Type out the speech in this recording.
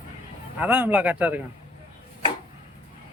அதான் இவ்வளோ கரெக்டாக இருக்கும்.